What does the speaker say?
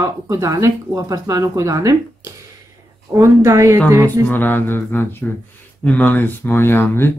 Kod Ane, u apartmanu kod Ane. Onda je 19. Tamo smo radili, znači imali smo jedan.